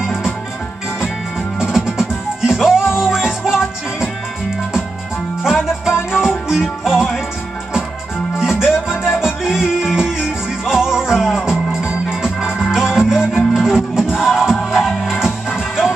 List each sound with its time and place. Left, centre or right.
1.6 s music: centre
5.4 s music: centre
8.4 s music: centre
8.8 s music: left
9.2 s music: centre